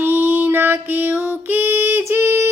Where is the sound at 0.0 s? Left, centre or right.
Right.